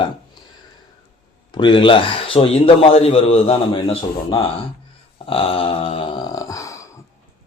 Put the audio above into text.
புரியுதுங்களா? ஸோ இந்த மாதிரி வருவது தான் நம்ம என்ன சொல்கிறோம்னா